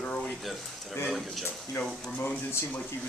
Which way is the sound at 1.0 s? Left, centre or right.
Centre.